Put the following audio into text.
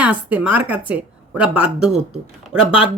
আসতে মার কাছে ওরা বাধ্য হতো, ওরা বাধ্য।